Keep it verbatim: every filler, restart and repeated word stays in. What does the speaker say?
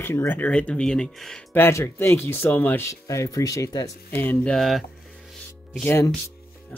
Read it right at the beginning. Patrick, thank you so much. I appreciate that. And uh, again, I'll